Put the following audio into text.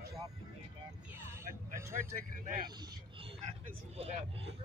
I tried taking a nap. That's what happened.